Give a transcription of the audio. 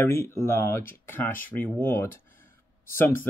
Very large cash reward. Something.